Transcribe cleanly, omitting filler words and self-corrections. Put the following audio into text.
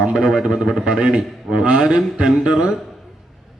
അമ്പലവുമായിട്ട് ബന്ധപ്പെട്ട് പടയണി. ആരും ടെൻഡർ.